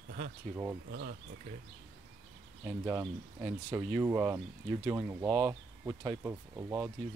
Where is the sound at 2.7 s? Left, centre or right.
Centre.